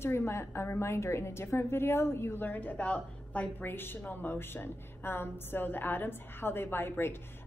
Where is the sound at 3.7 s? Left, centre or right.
Left.